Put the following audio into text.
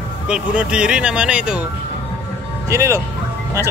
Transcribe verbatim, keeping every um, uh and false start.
Gol bunuh diri namanya itu. Sini loh. Masuk.